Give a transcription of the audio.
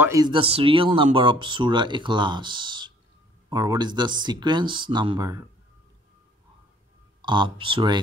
What is the serial number of Surah Ikhlaas? Or what is the sequence number of Surah